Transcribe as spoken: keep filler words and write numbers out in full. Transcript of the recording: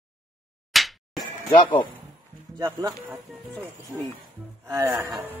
Jacob. Jack na. Ah.